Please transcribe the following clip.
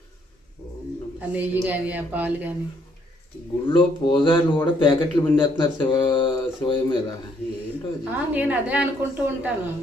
ఓం నమః ఆ నెయ్యి కానీ ఆ పాలు కానీ. గుళ్ళో పూజారులు కూడా ప్యాకెట్లు పిండేస్తున్నారు శివయ్య మీద. ఏంటో అది. నేను అదే అనుకుంటూ ఉంటాను.